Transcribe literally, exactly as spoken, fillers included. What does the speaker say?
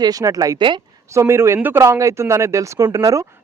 చేసినట్లయితే సో మీరు ఎందుకు రాంగ్ అవుతుంది అనేది తెలుసుకుంటున్నారు.